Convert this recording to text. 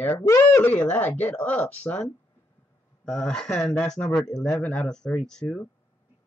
Woo! Look at that. Get up, son. And that's numbered 11 out of 32.